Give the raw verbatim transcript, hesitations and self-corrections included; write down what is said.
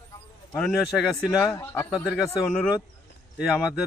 মাননীয় শেখ হাসিনা, আপনাদের কাছে অনুরোধ, এই আমাদের।